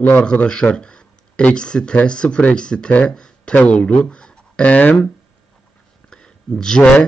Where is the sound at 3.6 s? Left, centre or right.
Left.